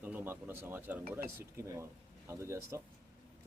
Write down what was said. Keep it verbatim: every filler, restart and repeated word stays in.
మాకున్న సమాచారం కూడా ఈ సిట్కి మేము అందజేస్తాం.